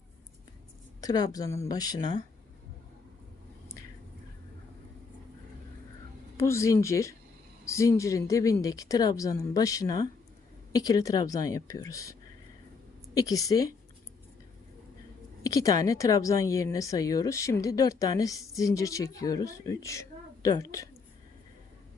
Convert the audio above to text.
Trabzanın başına bu zincirin dibindeki trabzanın başına ikili trabzan yapıyoruz. İkisi iki tane trabzan yerine sayıyoruz. Şimdi 4 tane zincir çekiyoruz. 3, 4.